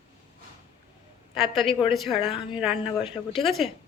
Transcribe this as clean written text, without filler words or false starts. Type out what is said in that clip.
তাড়াতাড়ি করে ছড়া, আমি রান্না বসাবো, ঠিক আছে?